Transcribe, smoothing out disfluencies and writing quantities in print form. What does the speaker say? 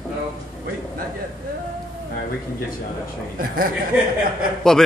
No, wait, not yet. All right, we can get you on a tree now. Well, but.